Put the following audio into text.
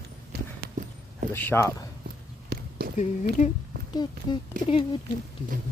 There's a shop.